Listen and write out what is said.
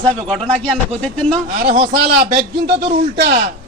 ঘটনা কি আমরা কইতে না? আরে হসালা বেগিন তো তোর উল্টা।